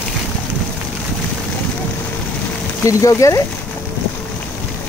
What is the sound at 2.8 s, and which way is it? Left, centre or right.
Speech, left.